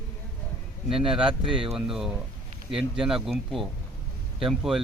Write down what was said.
ನಿನ್ನೆ ರಾತ್ರಿ ಒಂದು 8 ಜನ ಗುಂಪು ಟೆಂಪೋ.